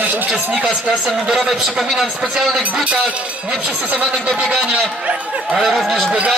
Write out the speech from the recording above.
Uczestnika z klasy mundurowej, przypominam, w specjalnych butach, nieprzystosowanych do biegania, ale również biegania.